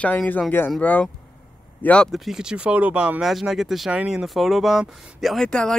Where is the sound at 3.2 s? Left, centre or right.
Centre.